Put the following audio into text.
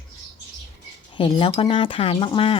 เห็นแล้วก็น่าทานมากๆ